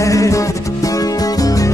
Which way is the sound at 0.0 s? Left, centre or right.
Left.